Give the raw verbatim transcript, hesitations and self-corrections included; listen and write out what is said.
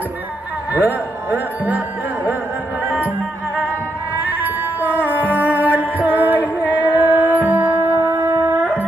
เออเออเออเออเออ ก่อนเคยเห็น